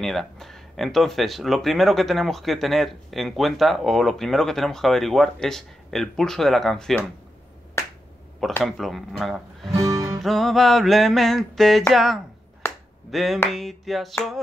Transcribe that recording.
Entonces, lo primero que tenemos que tener en cuenta, o lo primero que tenemos que averiguar, es el pulso de la canción. Por ejemplo, una... Probablemente ya de mí te has.